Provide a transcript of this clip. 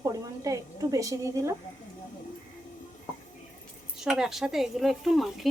পরিমাণটা একটু বেশি দিয়ে দিলাম। সব একসাথে এগুলো একটু মাখিয়ে।